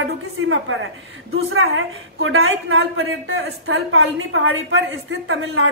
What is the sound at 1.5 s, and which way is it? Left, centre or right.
Speech, right.